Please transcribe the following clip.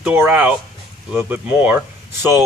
Door out a little bit more. So.